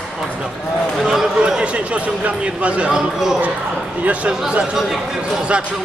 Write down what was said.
Oddał. No by było 10-8 dla mnie 2-0. No kurczę. I jeszcze zaczął.